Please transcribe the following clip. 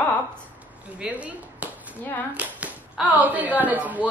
Really? Yeah. Oh, thank God it's wood.